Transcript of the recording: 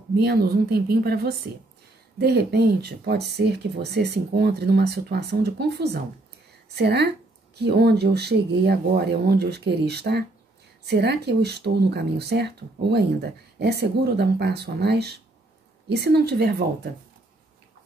Menos um tempinho para você. De repente, pode ser que você se encontre numa situação de confusão. Será que onde eu cheguei agora é onde eu queria estar? Será que eu estou no caminho certo? Ou ainda, é seguro dar um passo a mais? E se não tiver volta?